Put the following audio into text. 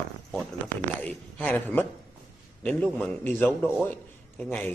Một là nó phải nảy, hai là phải mất. Đến lúc mà đi giấu đỗ ấy, cái ngày.